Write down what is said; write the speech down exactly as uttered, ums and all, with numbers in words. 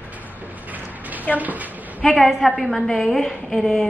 Yum. Hey guys, happy Monday. It is